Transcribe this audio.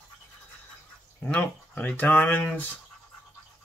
Nope. Any diamonds?